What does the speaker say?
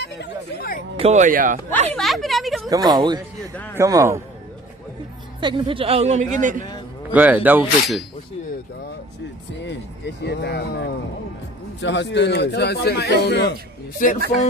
Come on, y'all. Why you laughing at me? Come on. Come on. Taking a picture. Oh, you want me to get it? Go ahead, double picture. What she is, dog? She a 10. Yeah, she a dime, man. Tell her stand up. Tell her set the phone up. Set the phone.